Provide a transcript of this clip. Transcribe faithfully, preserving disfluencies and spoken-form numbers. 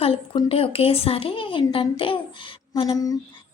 కలుపుకుంటే ఒకేసారి ఏంటంటే మనం.